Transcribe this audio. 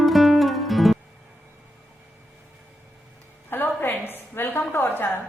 Hello friends, welcome to our channel.